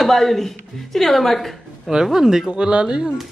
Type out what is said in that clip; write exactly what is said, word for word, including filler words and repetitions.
Ba yun eh? Sino yung kay Mark? Ay ba, hindi ko kilala yun.